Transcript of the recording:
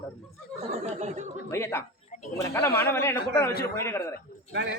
வையத்தான் உங்களுக்கெல்லாம் மனவெல்லாம் என்ன கூட நான் வச்சுட்டு போயிட்டே கிடக்குறேன்.